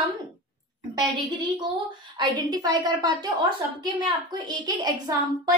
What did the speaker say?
हम पेडिग्री को आइडेंटिफाई कर पाते हैं। और सबके मैं आपको एक एक एग्जाम्पल।